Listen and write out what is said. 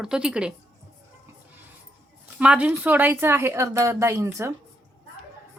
पडतो तिकडे. मार्जिन सोडायचं आहे अर्धा अर्धा इंच.